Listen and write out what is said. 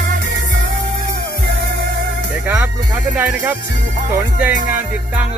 โอเคครับลูกค้าท่านใดนะครับ สนใจงานติดตั้ง